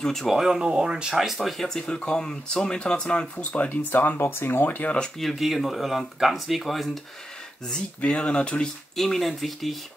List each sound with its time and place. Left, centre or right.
0.0 s speech: centre
0.3 s speech: centre
1.9 s speech: centre
3.6 s speech: left
5.2 s speech: centre
8.0 s speech: left
8.9 s speech: centre